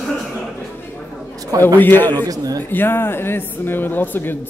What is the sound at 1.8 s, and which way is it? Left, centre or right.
Speech, left.